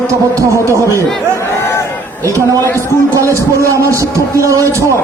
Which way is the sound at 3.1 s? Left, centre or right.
Right.